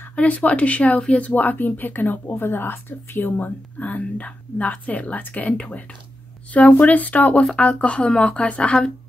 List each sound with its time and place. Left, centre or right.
0.1 s a woman's voice: left